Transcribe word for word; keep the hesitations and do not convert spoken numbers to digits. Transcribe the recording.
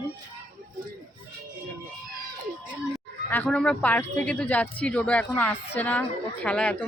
এখন আমরা পার্ক থেকে তো যাচ্ছি, ডোডো এখনো আসছে না, ও খেলা এত।